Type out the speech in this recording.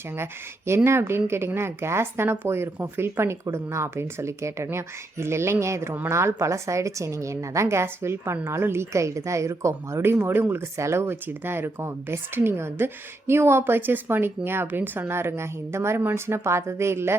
என்ன அப்படின்னு கேட்டிங்கன்னா, கேஸ் தானே போயிருக்கும், ஃபில் பண்ணி கொடுங்கண்ணா அப்படின்னு சொல்லி கேட்டோன்னே, இல்லை இல்லைங்க, இது ரொம்ப நாள் பழசாயிடுச்சு, நீங்கள் என்ன தான் கேஸ் ஃபில் பண்ணாலும் லீக் ஆகிட்டு தான் இருக்கும், மறுபடியும் மறுபடியும் உங்களுக்கு செலவு வச்சுட்டு தான் இருக்கும், பெஸ்ட்டு நீங்கள் வந்து நியூவாக பர்ச்சேஸ் பண்ணிக்கங்க அப்படின்னு சொன்னாருங்க. இந்த மாதிரி மனுஷனை பார்த்ததே இல்லை.